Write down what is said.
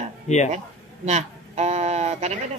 Iya. Kan? Nah, kadang-kadang.